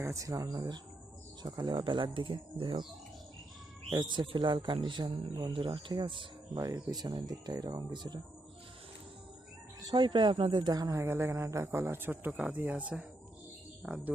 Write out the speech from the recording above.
দেখাচ্ছিলাম আপনাদের সকালে বা বেলার দিকে। যাই হোক, এ হচ্ছে ফিলহাল কন্ডিশন বন্ধুরা, ঠিক আছে। বাড়ির পিছনের দিকটা এরকম কিছুটা সবই প্রায় আপনাদের দেখানো হয়ে গেল। এখানে একটা কলার ছোট্ট কাঁদি আছে আর।